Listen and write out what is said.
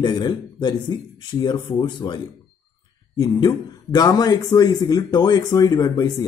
Integral, that is the shear force value, into gamma xy is equal to tau xy divided by C.